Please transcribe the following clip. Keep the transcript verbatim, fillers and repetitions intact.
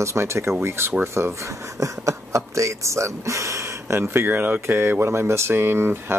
This might take a week's worth of updates and and figuring out, okay, what am I missing? How